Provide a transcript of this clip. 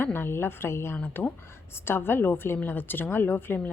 நல்லா ஃப்ரை ஆனதும் ஸ்டவ்வை லோ ஃப்ளேமில் வச்சுடுங்க. லோ ஃப்ளேமில்.